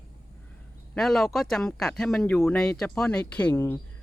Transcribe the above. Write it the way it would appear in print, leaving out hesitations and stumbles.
แล้วเราก็จำกัดให้มันอยู่ในเฉพาะในเข่ง